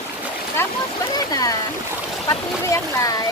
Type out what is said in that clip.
Tapos wala na. Patuloy ang life.